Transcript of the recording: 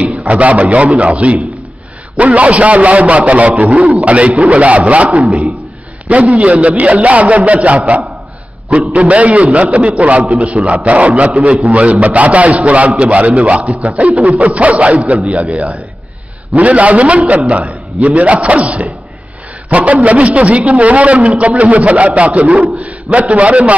अज़ाब यौमिन अज़ीम। कुल लौ शा अल्लाहु मा तलौतुहु अलैकुम वला अदराकुम बिही। कह दीजिए नबी, अल्लाह अगर न चाहता तो मैं ये न कभी कुरान तुम्हें सुनाता और न तुम्हें बताता, इस कुरान के बारे में वाकिफ करता। ये तो मुझ पर फर्ज आयद कर दिया गया है, मुझे लाज़िमन करना है, ये मेरा फर्ज है। फ़क़द लबिस्तु फ़ीकुम उमूरन मिन क़ब्लिही फ़ला ताक़िलून, मैं तुम्हारे।